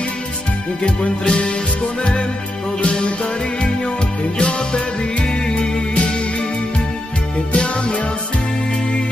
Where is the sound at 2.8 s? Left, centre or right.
Left.